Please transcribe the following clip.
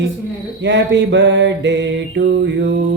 Happy birthday to you.